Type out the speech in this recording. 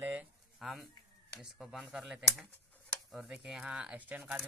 हम इसको बंद कर लेते हैं। और देखिए यहाँ स्टैंड का जो।